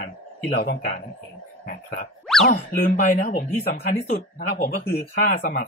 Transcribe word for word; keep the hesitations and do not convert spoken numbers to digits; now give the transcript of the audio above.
ที่เราต้องการนั่นเองนะครับอ๋อลืมไปนะครับผมที่สำคัญที่สุดนะครับผมก็คือค่าสมัคร